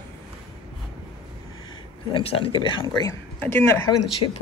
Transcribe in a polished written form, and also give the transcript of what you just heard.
I'm starting to get a bit hungry. I didn't end up having the chip.